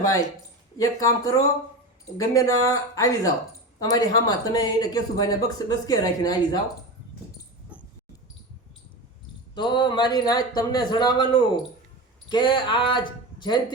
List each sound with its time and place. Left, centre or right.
0.8 s speech: centre
9.6 s speech: centre